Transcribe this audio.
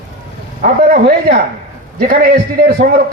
আপনারা হয়ে যান, যেখানে এসটিদের সংরক্ষণ।